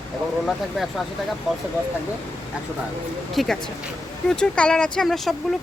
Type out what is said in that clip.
এবং রোনা থাকবে 180 টাকা, ফলসের গজ থাকবে 100 টাকা। ঠিক আছে, প্রচুর কালার আছে, আমরা সবগুলো।